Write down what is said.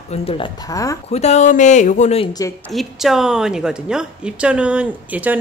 운둘라타. 그 다음에 요거는 이제 입전이거든요. 입전은 예전에